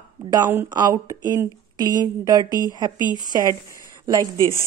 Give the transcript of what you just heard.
Down, out, in, clean, dirty, happy, sad, like this.